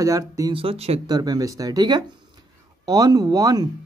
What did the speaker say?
376 रुपये में बेचता है, ठीक है। On one।